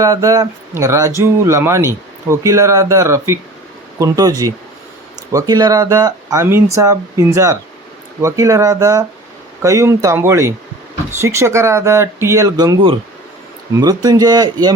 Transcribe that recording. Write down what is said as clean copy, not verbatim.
ರಾಜು ಲಮಾನಿ, ವಕೀಲರಾದ ರಫೀಕ್ ಕುಂಟೋಜಿ, ವಕೀಲರಾದ ಅಮೀನ್ ಸಾಬ್ ಪಿಂಜಾರ್, ವಕೀಲರಾದ ಕಯೂಮ್ ತಾಂಬೋಳಿ, ಶಿಕ್ಷಕರಾದ TL Gangur, Mrityunjaya M.